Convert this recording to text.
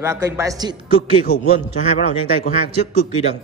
Ba kênh bãi xịn cực kỳ khủng luôn, cho hai bác nào nhanh tay có hai chiếc cực kỳ đẳng.